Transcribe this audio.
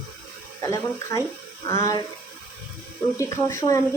তাহলে এখন খাই। আর রুটি খাওয়ার সময় আমি।